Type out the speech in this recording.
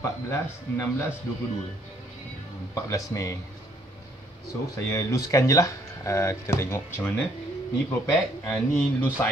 14, 16, 22. 14 Mei. So saya loosekan je lah. Kita tengok macam mana. Ni Propack, ni loose.